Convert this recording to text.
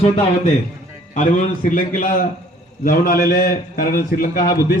सुद्धा होते आणि म्हणून श्रीलंकेला जाऊन आलेले, कारण श्रीलंका हा बुद्धिस्ट.